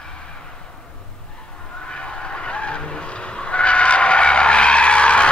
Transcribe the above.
(no speech)